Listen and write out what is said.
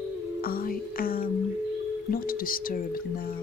I am not disturbed now.